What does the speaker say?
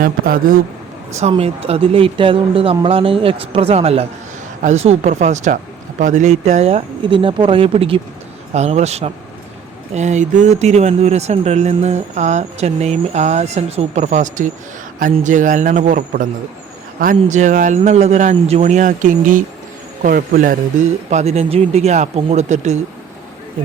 അത് സമയത്ത് അത് ലേറ്റായതുകൊണ്ട് നമ്മളാണ് എക്സ്പ്രസ് ആണല്ലോ, അത് സൂപ്പർ ഫാസ്റ്റാണ്. അപ്പോൾ അത് ലേറ്റായാൽ ഇതിനെ പുറകെ പിടിക്കും, അതാണ് പ്രശ്നം. ഇത് തിരുവനന്തപുരം സെൻട്രലിൽ നിന്ന് ആ ചെന്നൈ ആ സൂപ്പർ ഫാസ്റ്റ് 5:15-നാണ് പുറപ്പെടുന്നത്. ആ 5:15 എന്നുള്ളത് ഒരു 5 മണിയാക്കിയെങ്കിൽ കുഴപ്പമില്ലായിരുന്നു. ഇത് 15 മിനിറ്റ് ഗ്യാപ്പും കൊടുത്തിട്ട്.